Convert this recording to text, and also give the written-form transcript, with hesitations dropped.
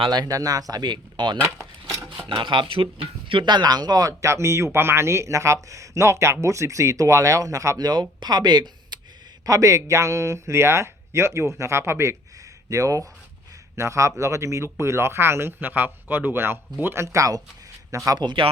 อะไรด้านหน้าสายเบรกอ่อนนะ ครับชุดด้านหลังก็จะมีอยู่ประมาณนี้นะครับ นอกจากบูช14 ตัวแล้วนะครับแล้วผ้าเบรกยังเหลือเยอะอยู่นะครับผ้าเบรกเดี๋ยว นะครับแล้วก็จะมีลูกปืนล้อข้างนึงนะครับ ก็ดูกันเอาบูชอันเก่า นะครับ ผมจะ